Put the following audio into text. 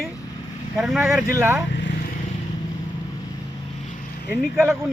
కరీంనగర్ జిల్లా ఎన్నికలకు.